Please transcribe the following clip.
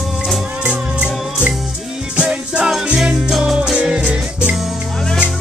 Mi pensamiento eres tú.